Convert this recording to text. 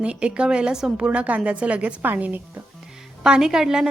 एका वेळेला संपूर्ण कांद्याचं लगेच पाणी निघतं. पाणी काढल्यानंतर.